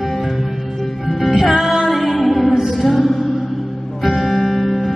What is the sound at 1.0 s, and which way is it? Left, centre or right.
Music, centre.